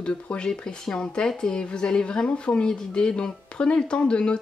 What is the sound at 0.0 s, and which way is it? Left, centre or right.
Speech, left.